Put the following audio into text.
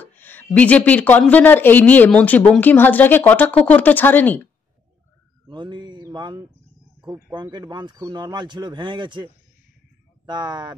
বিজেপির কনভেনার এই নিয়ে মন্ত্রী বঙ্কিম হাজরাকে কটাক্ষ করতে ছাড়েনি। নদী বাঁধ খুব কংক্রিট বাঁধ খুব নর্মাল ছিল, ভেঙে গেছে। তা।